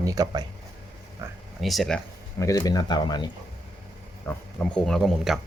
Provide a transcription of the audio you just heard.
นี้กลับไป อ่ะอันนี้เสร็จแล้ว มันก็จะเป็นหน้าตาประมาณนี้ เนาะลำโพงเราก็หมุนกลับ